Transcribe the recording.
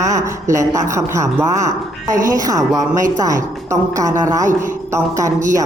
และตั้งคำถามว่าใครให้ข่าวว่าไม่จ่ายต้องการอะไร ต้องการเหยียบ